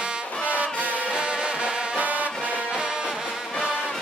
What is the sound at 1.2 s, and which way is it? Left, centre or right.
Music, centre.